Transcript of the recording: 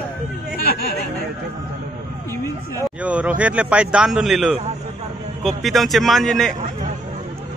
Yo, Rohit le pai dan dun lilo. Kopi tong chemanji ne.